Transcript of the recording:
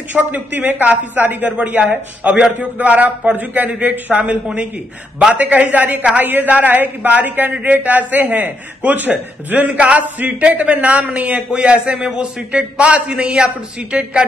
शिक्षक नियुक्ति में काफी सारी गड़बड़ियां है। अभ्यर्थियों के द्वारा फर्जी कैंडिडेट शामिल होने की बातें कही जा रही है। कहा यह जा रहा है कि बाहरी कैंडिडेट ऐसे हैं कुछ जिनका सीटेट में नाम नहीं है, कोई ऐसे में वो सीटेट पास ही नहीं है या फिर सीटेट का